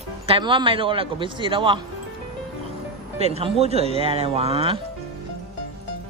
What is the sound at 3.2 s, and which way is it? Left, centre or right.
A man's voice, centre.